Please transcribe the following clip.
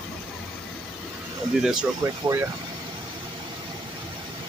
I'll do this real quick for you.